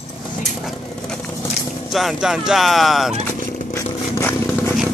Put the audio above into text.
赞赞赞！